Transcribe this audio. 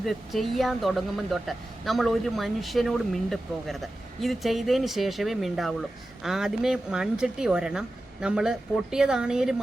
ഇത് ചെയ്യാൻ തുടങ്ങുമ്പം തൊട്ട് നമ്മൾ ഒരു മനുഷ്യനോട് മിണ്ടിപ്പോകരുത്. ഇത് ചെയ്തതിന് ശേഷമേ മിണ്ടാവുള്ളൂ. ആദ്യമേ മൺചട്ടി ഒരെണ്ണം നമ്മൾ പൊട്ടിയതാണേലും.